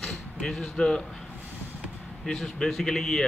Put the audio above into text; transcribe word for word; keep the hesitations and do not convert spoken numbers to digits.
This is the this is basically.